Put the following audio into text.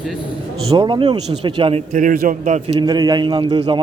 Zorlanıyor musunuz peki yani televizyonda filmleri yayınlandığı zaman?